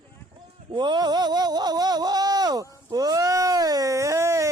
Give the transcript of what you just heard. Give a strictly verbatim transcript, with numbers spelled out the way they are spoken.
โว้โว้โว้โว้โว้โว้โว้ย.